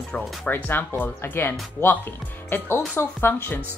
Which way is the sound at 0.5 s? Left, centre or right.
Left.